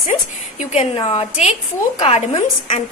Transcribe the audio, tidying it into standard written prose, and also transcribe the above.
You can take 4 cardamoms and